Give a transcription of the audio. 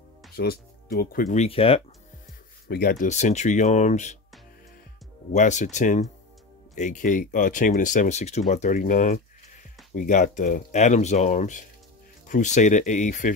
So let's do a quick recap. We got the Century Arms WASR 10 AK chambered in 7.62 by 39. We got the Adams Arms Crusader AA50.